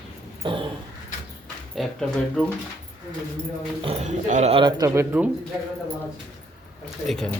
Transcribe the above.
একটা বেডরুম আর একটা বেডরুম এখানে।